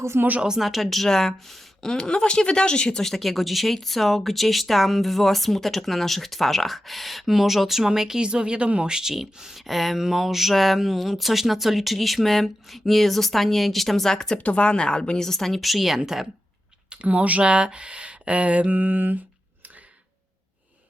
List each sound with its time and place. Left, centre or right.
0.1 s speech: right
0.6 s a woman's voice: centre; by 3.0 s left
3.0 s speech: centre
8.2 s speech: right
8.9 s speech: centre
14.3 s a woman's voice: left; by 16.0 s centre
16.9 s speech: right